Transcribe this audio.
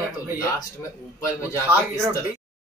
तो लास्ट में ऊपर में जाके इस तरह।